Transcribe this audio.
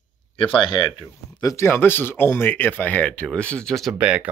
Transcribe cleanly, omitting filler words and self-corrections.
If I had to. You know, this is only if I had to. This is just a backup.